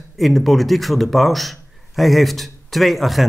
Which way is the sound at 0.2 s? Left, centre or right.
Centre.